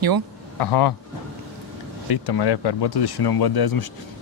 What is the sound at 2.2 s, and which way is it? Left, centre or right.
Speech, left.